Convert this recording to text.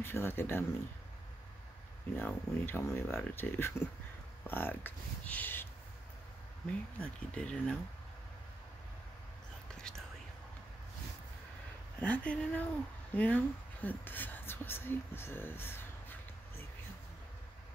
Feel like a dummy, you know, when you told me about it too. Like, shh, Mary, like you didn't know. Like you're so evil. And I didn't know, you know, but that's what Satan says. Freaking leave him.